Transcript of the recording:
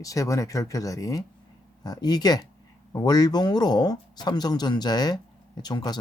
세 번의 별표 자리. 이게 월봉으로 삼성전자의 종가선.